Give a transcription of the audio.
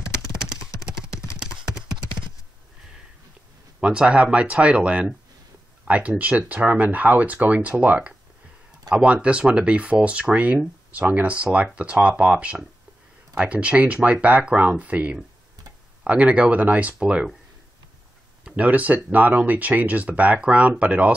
Once I have my title in, I can determine how it's going to look. I want this one to be full screen, so I'm going to select the top option. I can change my background theme. I'm going to go with a nice blue. Notice it not only changes the background, but it also